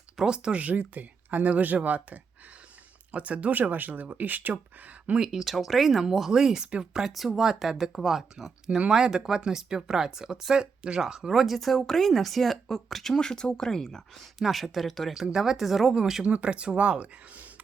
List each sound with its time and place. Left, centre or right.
0.2 s speech: centre; by 4.5 s right
5.2 s speech: centre
7.0 s speech: centre
13.1 s speech: centre
14.2 s speech: centre
16.2 s speech: right